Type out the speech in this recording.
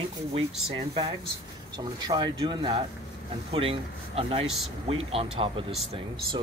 Ankle weight sandbags. So I'm going to try doing that and putting a nice weight on top of this thing so